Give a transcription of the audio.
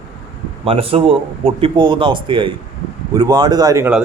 മനസ്സ് പൊട്ടിപ്പോകുന്ന അവസ്ഥയായി. ഒരുപാട് കാര്യങ്ങൾ.